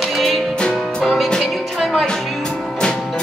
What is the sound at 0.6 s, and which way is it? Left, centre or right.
Music, centre.